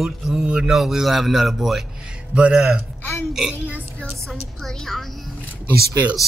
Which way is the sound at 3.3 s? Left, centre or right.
Centre.